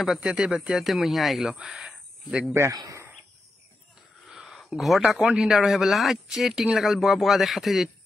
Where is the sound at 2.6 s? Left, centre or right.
Right.